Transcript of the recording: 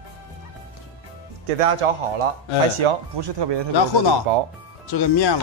给大家找好了，还行，不是特别特别然后呢，薄。这个面。